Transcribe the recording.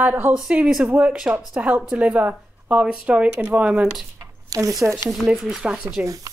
Had a whole series of workshops to help deliver our historic environment and research and delivery strategy.